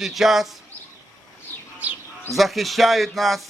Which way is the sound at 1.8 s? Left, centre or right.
Centre.